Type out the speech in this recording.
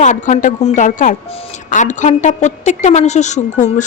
8 ঘন্টা ঘুম দরকার। 8 ঘন্টা প্রত্যেকটা মানুষের ঘুম।